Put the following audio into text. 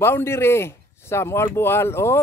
Boundary sa Moalboal o.